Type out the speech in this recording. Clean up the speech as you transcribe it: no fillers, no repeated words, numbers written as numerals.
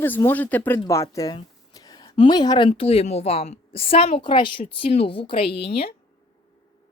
Ви зможете придбати. Ми гарантуємо вам саму кращу ціну в Україні.